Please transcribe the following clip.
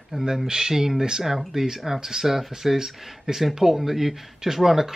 And then machine this out, these outer surfaces. It's important that you just run a